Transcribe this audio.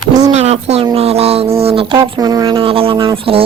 மீன ராசி அன்பர்களே, நீங்கள் நெட்வொர்க் சம்மந்தமான வேலையில் இருந்தாலும் சரி,